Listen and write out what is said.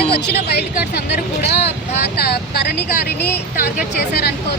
వచ్చిన wild cards అందరూ కూడా భరణి గారిని టార్గెట్ చేశారు.